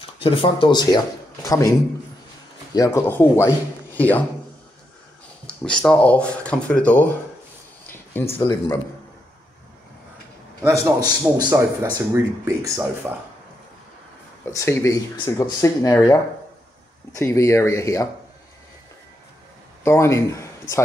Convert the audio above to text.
So the front door's here, come in. Yeah, I've got the hallway here. We start off, come through the door, into the living room. And that's not a small sofa, that's a really big sofa. Got TV, so we've got the seating area, TV area here. Dining table.